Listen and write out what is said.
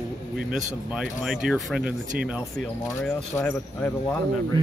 We miss him. My dear friend on the team, Alfie Almario. So I have a lot of memories.